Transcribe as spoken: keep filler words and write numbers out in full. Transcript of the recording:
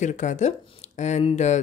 இருக்காது. அண்ட்.